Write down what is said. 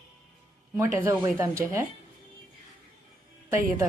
मोठ्या जाऊबाई आहेत आमच्या ह्या ताई आहेत.